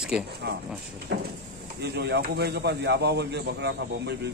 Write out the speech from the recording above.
इसके। हाँ। ये जो याकूब भाई के पास याबा बोल के बकरा था, बम्बई।